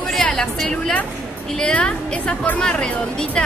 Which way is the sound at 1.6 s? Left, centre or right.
Centre.